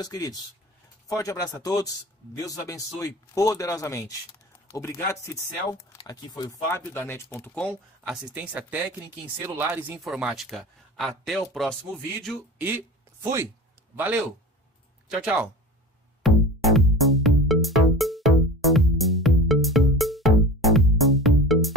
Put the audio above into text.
Meus queridos. Forte abraço a todos, Deus os abençoe poderosamente. Obrigado, Citcell. Aqui foi o Fábio da net.com, assistência técnica em celulares e informática. Até o próximo vídeo e fui! Valeu! Tchau, tchau!